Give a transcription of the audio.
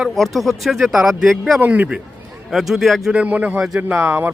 অর্থ হচ্ছে যে তারা দেখবে এবং নিবে। যদি একজনের মনে হয় যে না, আমার